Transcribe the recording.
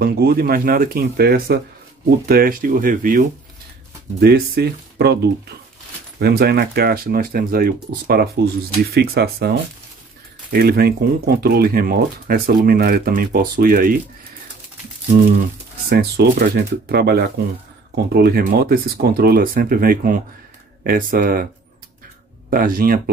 Banggood, mas nada que impeça o teste e o review desse produto. Vemos aí na caixa, nós temos aí os parafusos de fixação. Ele vem com um controle remoto. Essa luminária também possui aí um sensor para a gente trabalhar com controle remoto. Esses controles sempre vêm com essa tarjinha.